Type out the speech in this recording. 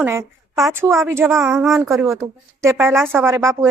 પાછું આવી જવા આહવાન કર્યું હતું. તે પહેલા સવારે બાપુએ.